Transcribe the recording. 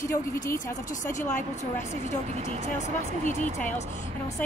You don't give your details. I've just said you're liable to arrest if you don't give your details. So I'm asking for your details, and I'll say.